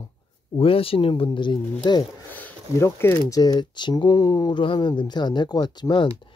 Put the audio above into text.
오해하시는 분들이 있는데, 이렇게 이제 진공으로 하면 냄새가 안 날 것 같지만